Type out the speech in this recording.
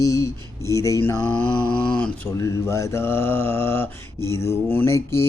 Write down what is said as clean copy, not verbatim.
இதை நான் சொல்வதா, இது உனக்கே.